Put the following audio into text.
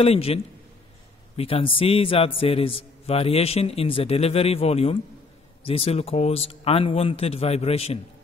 Engine, we can see that there is variation in the delivery volume. This will cause unwanted vibration.